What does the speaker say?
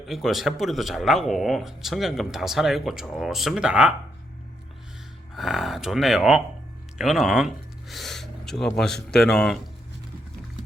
있고 새뿌리도 잘 나고 성장금 다 살아있고 좋습니다. 아, 좋네요. 이거는 제가 봤을 때는.